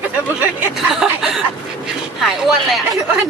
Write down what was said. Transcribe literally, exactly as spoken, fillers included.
หายอ้วนเลยอะ